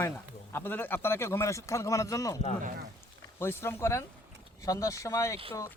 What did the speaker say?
হয় না। আপনারা কি ঘুমের ওষুধ খান ঘুমানোর জন্য? পরিশ্রম করেন, সন্ধ্যার সময় একটু।